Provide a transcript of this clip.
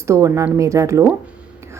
ఉన్నాను మిర్రర్లో.